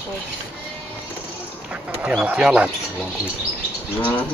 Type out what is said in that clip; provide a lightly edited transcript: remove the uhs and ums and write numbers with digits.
Hienot jalat sulla on kuitenkin.